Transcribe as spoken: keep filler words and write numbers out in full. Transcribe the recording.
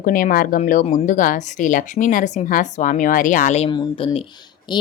చేరుకునే మార్గంలో ముందుగా శ్రీ లక్ష్మీ నరసింహ స్వామివారి ఆలయం ఉంటుంది. ఈ.